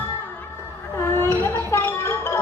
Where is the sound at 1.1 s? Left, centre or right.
Left.